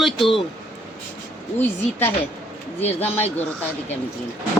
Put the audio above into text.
তো ওই জিতা হে যে জামাই গরো তার দিকে আমি দিই না।